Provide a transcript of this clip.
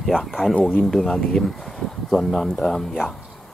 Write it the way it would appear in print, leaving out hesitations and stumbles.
Ja, kein Urindünger geben, sondern ja,